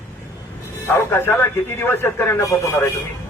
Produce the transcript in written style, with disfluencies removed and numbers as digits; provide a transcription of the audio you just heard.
अहो, कशाला, किती दिवस शेतकऱ्यांना फसवणार आहे तुम्ही?